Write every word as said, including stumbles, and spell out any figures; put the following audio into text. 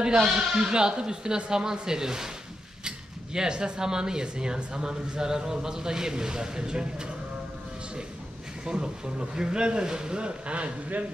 Birazcık gübre atıp üstüne saman seriyor. Yerse samanı yesin yani, samanın bir zararı olmaz, o da yemiyor zaten çünkü. Şey, kurluk kurluk. Gübre dedim değil mi? Ha, gübre mi?